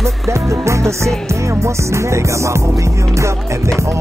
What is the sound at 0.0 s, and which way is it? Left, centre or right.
Music, right.